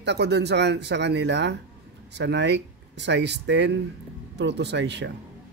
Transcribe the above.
Ako dun sa kanila, sa Nike, size 10, true to size siya.